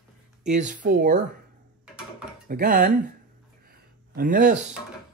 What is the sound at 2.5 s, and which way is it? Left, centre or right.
Speech, right.